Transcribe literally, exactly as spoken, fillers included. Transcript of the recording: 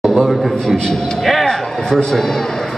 Love and Confusion. Yeah! The first thing.